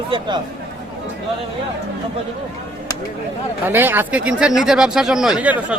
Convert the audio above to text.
তাহলে আজকে কিনছেন নিজের ব্যবসার জন্যই?